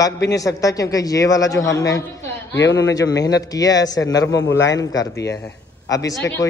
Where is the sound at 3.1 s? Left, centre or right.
Centre.